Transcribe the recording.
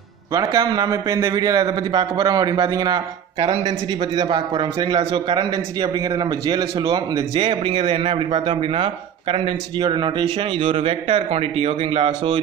வணக்கம். நாம் இப்போ இந்த வீடியோவில் எதை பற்றி பார்க்க போகிறோம் அப்படின்னு பார்த்தீங்கன்னா கரண்ட் டென்சிட்டி பற்றி தான் பார்க்க போகிறோம், சரிங்களா? So current density அப்படிங்கிறது நம்ம ஜேல சொல்லுவோம். இந்த ஜே அப்படிங்கிறது என்ன அப்படின்னு பார்த்தோம் அப்படின்னா கரண்ட் டென்சிட்டியோட நோட்டேஷன். இது ஒரு வெக்டார் குவான்டிட்டி, ஓகேங்களா? ஸோ